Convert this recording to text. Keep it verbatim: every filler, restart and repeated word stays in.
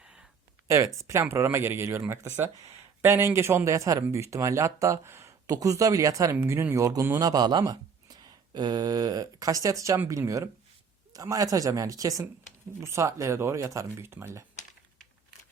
Evet, plan programa geri geliyorum arkadaşlar. Ben en geç onda yatarım büyük ihtimalle. Hatta dokuzda bile yatarım, günün yorgunluğuna bağlı ama e, kaçta yatacağımı bilmiyorum. Ama yatacağım yani, kesin bu saatlere doğru yatarım büyük ihtimalle.